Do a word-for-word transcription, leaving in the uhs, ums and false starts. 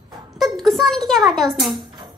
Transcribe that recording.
तो गुस्सा होने की क्या बात है उसमें?